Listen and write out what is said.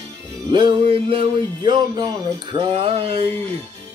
Louie, Louie, you're gonna cry.